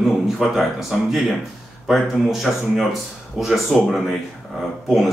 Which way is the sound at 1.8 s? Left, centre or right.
Centre.